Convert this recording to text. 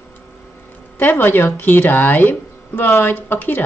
Te vagy a király, vagy a